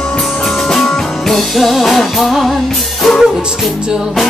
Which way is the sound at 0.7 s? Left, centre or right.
Centre.